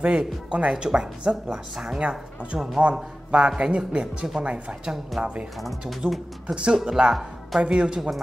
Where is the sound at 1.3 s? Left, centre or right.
Right.